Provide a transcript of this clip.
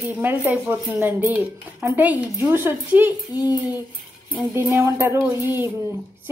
Melt అయిపోతుందండి. అంటే ఈ జ్యూస్ వచ్చి ఈ దీన్ని ఏమంటారు, ఈ